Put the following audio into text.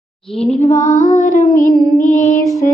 எனில் வாரும் என் இயேசு.